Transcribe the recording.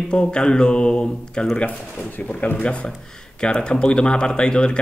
Carlos Gafas, conocido por Carlos Gafas, que ahora está un poquito más apartadito del